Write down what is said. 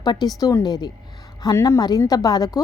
పట్టిస్తూ ఉండేది. హన్న మరింత బాధకు.